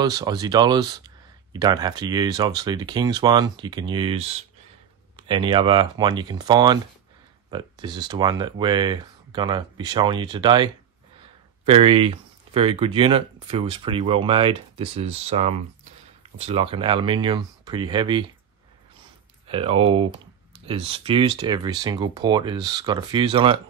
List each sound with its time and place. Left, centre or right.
0.0 s speech: centre
19.4 s speech: centre